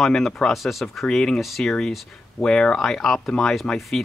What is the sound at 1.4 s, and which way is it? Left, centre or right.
Speech, centre.